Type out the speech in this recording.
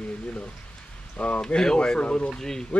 And you know. Anyway, L for little G.